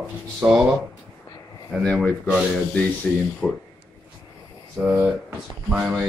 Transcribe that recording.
solar, and then we've got our DC input. So it's mainly